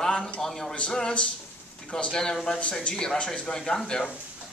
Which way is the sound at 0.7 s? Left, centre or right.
Centre.